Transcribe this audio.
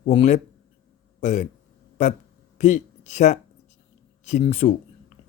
(ปัพพิชชิงสุ)